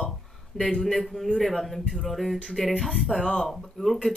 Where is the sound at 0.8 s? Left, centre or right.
Centre.